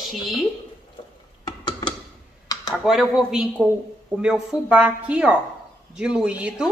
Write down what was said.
Agora eu vou vir com o meu fubá aqui, ó, diluído.